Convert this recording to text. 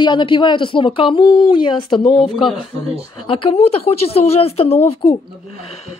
Я напеваю это слово «кому не остановка», Кому не остановка. А кому-то хочется уже остановку.